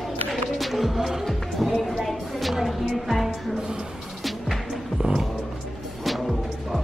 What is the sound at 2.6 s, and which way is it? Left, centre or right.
Music, centre.